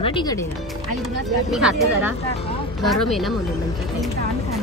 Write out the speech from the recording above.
तिकडे मी खाते जरा, गरम आहे ना म्हणून नंतर.